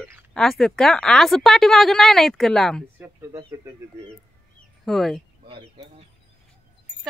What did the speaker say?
असतात का? असं पाठीमाग नाही ना इतकं लांब. होय.